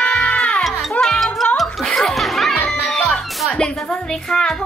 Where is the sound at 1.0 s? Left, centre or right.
Centre.